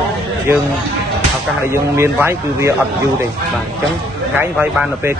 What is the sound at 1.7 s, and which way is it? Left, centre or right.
Speech, centre.